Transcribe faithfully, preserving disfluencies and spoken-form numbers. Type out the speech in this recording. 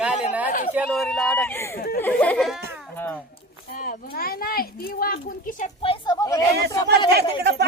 आले ना ती शेलवरीला अडकली. हा. नाही नाही, ती वाकून खिशात पैसा बघत.